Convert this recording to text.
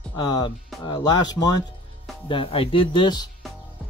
Last month that I did this.